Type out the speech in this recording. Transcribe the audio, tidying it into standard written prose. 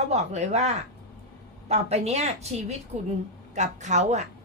บอกเลยว่า ต่อไปเนี้ยชีวิตคุณกับเขาอ่ะ